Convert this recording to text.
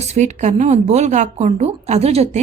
Sweet ಕಾರ್ನ ಒಂದು ಬೌಲ್ಗೆ ಹಾಕ್ಕೊಂಡು ಅದ್ರ ಜೊತೆ.